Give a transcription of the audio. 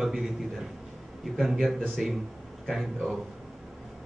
Probability that you can get the same kind of.